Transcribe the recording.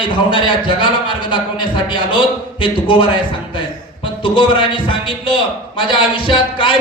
धावणाऱ्या जगाला मार्ग दाखवण्यासाठी आलो, हे तुकोबाराय सांगतायत. पण तुकोबारायांनी सांगितलं, माझ्या आयुष्यात काय